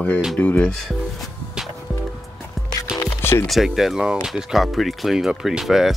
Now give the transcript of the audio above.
Go ahead and do this. Shouldn't take that long. This car pretty clean up pretty fast.